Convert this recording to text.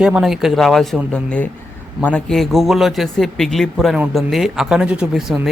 మనకి ఇక్కడికి రావాల్సి ఉంటుంది. మనకి గూగుల్లో వచ్చేసి పిగ్లీపూర్ అని ఉంటుంది, అక్కడ నుంచి చూపిస్తుంది.